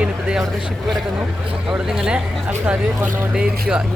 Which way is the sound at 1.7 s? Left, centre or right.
Centre.